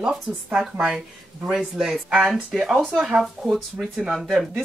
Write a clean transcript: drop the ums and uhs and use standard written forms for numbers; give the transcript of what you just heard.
Love to stack my bracelets, and they also have quotes written on them.